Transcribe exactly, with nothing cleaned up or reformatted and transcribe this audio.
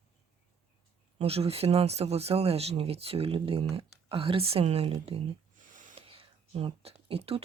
Може, ви фінансово залежні від цієї людини, агресивної людини. От. І тут.